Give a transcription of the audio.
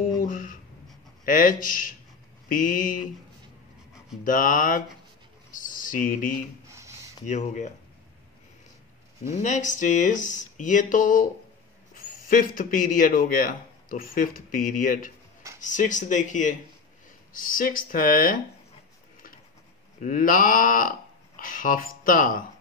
HP दाग CD, ये हो गया। नेक्स्ट is, ये तो फिफ्थ पीरियड हो गया, तो fifth period. Sixth देखिए, सिक्स्थ है ला हफ्ता।